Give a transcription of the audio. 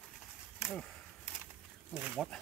Muat.